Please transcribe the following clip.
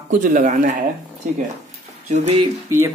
आपको जो लगाना है, ठीक है, जो भी पीएफ।